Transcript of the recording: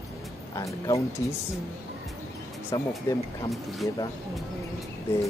and counties. Some of them come together. They